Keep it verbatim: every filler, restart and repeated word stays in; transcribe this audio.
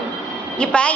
இப்போ.